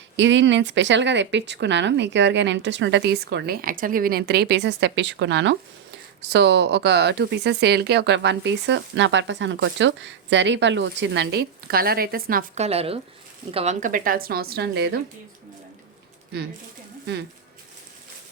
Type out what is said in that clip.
ఇది నేను స్పెషల్గా తెప్పించుకున్నాను. మీకు ఎవరికైనా ఇంట్రెస్ట్ ఉంటే తీసుకోండి. యాక్చువల్గా ఇవి నేను 3 పీసెస్ తెప్పించుకున్నాను. సో ఒక 2 పీసెస్ సేల్కి, ఒక 1 పీస్ నా పర్పస్ అనుకోవచ్చు. జరీ పళ్ళు వచ్చిందండి. కలర్ అయితే స్నఫ్ కలరు, ఇంకా వంక పెట్టాల్సిన అవసరం లేదు.